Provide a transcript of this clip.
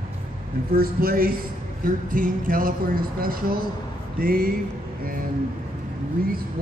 In first place, 13 California Special, Dave and Reese.